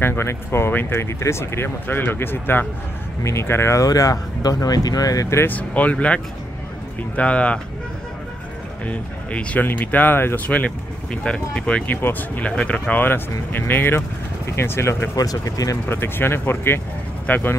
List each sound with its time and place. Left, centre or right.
0.0 s speech: left
3.8 s speech: left
5.4 s speech: left
8.8 s speech: centre; by 15.0 s left
15.1 s speech: left
15.9 s speech: left